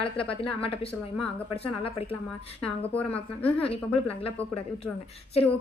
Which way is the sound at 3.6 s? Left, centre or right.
Left.